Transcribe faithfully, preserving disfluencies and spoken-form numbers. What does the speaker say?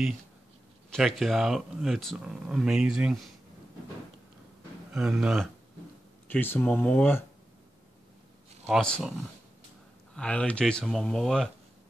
Check it out. It's amazing. And uh, Jason Momoa, awesome. I like Jason Momoa.